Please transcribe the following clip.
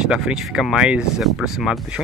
Da frente fica mais aproximada do chão.